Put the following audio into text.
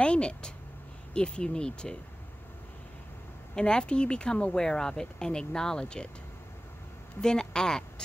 Name it if you need to. And after you become aware of it and acknowledge it, then act.